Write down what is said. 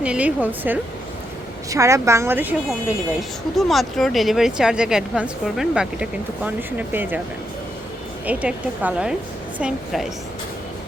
নিলেই হোলসেল, সারা বাংলাদেশে home delivery. শুধুমাত্র ডেলিভারি চার্জ আগে অ্যাডভান্স করবেন, বাকিটা কিন্তু কন্ডিশনে পেয়ে যাবেন। এটা একটা colour, same price.